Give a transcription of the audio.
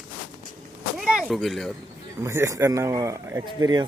सुरू केले म्हणजे त्यांना एक्सपिरियन्स.